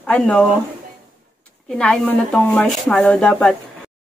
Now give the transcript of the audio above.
kinain mo na tong marshmallow, dapat